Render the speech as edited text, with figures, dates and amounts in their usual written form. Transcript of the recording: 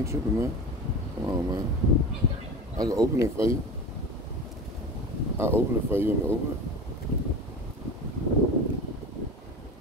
Tripping, man. Come on, man. I can open it for you. I open it for you. Want me to open it?